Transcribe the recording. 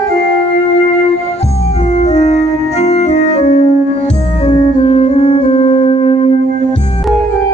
(no speech)